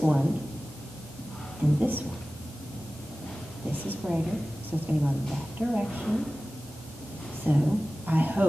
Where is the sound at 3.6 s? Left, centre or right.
Right.